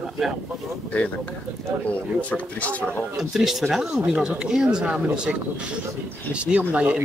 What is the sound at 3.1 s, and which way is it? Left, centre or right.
Speech, centre.